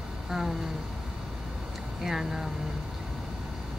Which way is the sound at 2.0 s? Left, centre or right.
Centre.